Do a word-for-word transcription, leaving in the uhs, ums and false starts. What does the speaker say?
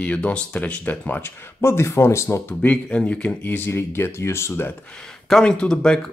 You don't stretch that much, but the phone is not too big and you can easily get used to that. Coming to the back.